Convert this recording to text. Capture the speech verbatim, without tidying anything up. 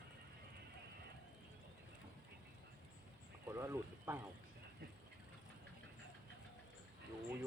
ปรากฏว่าหลุดหรือเปล่า อยู่อยู่